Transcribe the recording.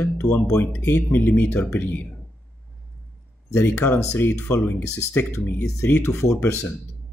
to 1.8 mm per year. The recurrence rate following cystectomy is 3 to 4%.